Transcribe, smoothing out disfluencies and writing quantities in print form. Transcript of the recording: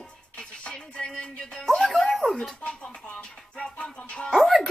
Oh my god! Oh my